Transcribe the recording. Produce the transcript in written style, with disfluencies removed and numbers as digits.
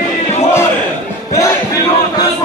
5 минут.